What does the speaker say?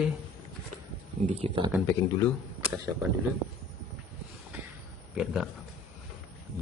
Ini kita akan packing dulu, kita siapkan dulu biar enggak.